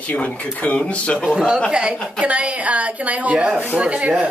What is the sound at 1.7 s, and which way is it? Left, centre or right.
A woman's voice, right.